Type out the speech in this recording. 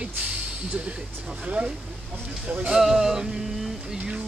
In the pocket. Okay. You.